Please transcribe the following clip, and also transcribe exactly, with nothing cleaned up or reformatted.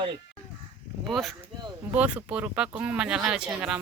போஸ் போஸ் போருப்பா குங்கும மஞ்சள்லாம் வச்சுருக்கிறான்.